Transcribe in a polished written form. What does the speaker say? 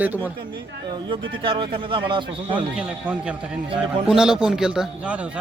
तुम्हाला? त्यांनी योग्य ती कारवाई करण्याचं आम्हाला आश्वासन दिलं. फोन केला त्यांनी साहेबांना. कुणाला फोन केलता? जाधव.